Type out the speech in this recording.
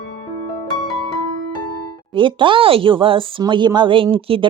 Вітаю вас, мої маленькі.